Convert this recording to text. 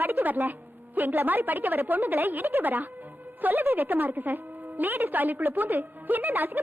படிக்க வரல, எங்களை மாதிரி படிக்க வர பொண்ணுங்களை இடிக்க வரா. சொல்லவே வெக்கமா இருக்கு sir. Ladies toilet குள்ள பூந்து என்ன அசிங்க.